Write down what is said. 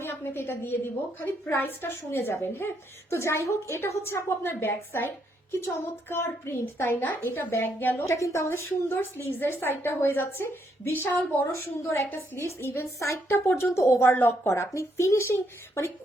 আপনাকে এটা দিয়ে দিব, খালি প্রাইসটা শুনে যাবেন। হ্যাঁ, তো যাই হোক, এটা হচ্ছে আপু আপনার ব্যাক সাইড। কি চমৎকার প্রিন্ট, তাই না? এটা ব্যাক গেল। এটা কিন্তু আমাদের সুন্দর স্লিভস এর সাইডটা হয়ে যাচ্ছে, বিশাল বড় সুন্দর একটা স্লিভস, ইভেন সাইডটা পর্যন্ত ওভারলক করা। আপনি ফিনিশিং মানে।